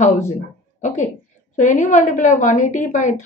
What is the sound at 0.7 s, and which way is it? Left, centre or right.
A woman's voice, left.